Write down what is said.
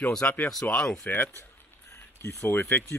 Puis on s'aperçoit en fait qu'il faut effectivement